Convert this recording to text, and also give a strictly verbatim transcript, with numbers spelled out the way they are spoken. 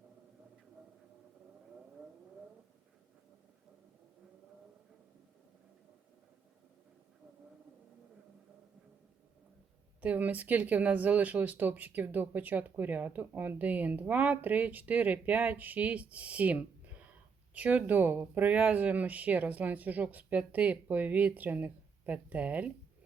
Дивимось, скільки в нас залишилось стовпчиків до початку ряду. один, два, три, чотири, п'ять, шість, сім. Чудово. Пров'язуємо ще раз ланцюжок з п'яти повітряних петель.